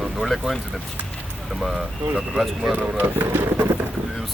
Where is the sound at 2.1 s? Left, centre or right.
Centre.